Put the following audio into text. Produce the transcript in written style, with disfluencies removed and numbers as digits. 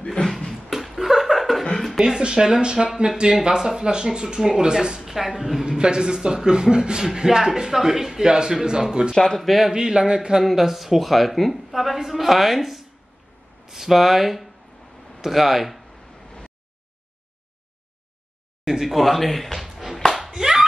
Nächste Challenge hat mit den Wasserflaschen zu tun. Oh, das ist kleine. Vielleicht ist es doch gut. Ja, ist doch richtig. Ja, stimmt, ist auch gut. Startet wer, wie lange kann das hochhalten? Aber wieso muss 1, 2, 3. 10 Sekunden. Oh, nee. Ja!